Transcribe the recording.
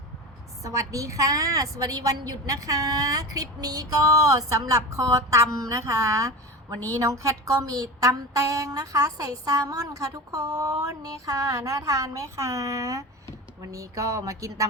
สวัสดีค่ะ สวัสดีวันหยุดนะคะ คลิปนี้ก็สำหรับคอตำนะคะ วันนี้น้องแคทก็มีตำแตงนะคะ ใส่แซลมอนค่ะทุกคนนี่ค่ะ น่าทานไหมคะ วันนี้ก็มากินตำ